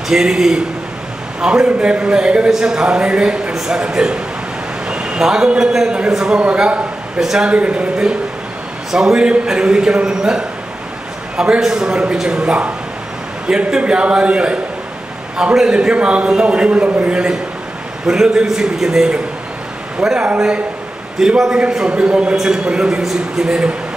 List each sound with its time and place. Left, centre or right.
0.1 s a man's voice: centre